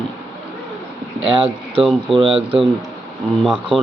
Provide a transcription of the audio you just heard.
একদম পুরো একদম মাখন।